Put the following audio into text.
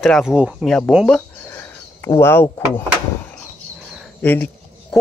Travou minha bomba. O álcool, ele